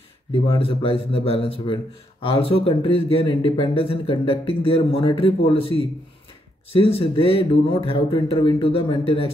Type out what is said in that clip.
Demand supplies in the balance of it. Also, countries gain independence in conducting their monetary policy since they do not have to intervene to the maintain.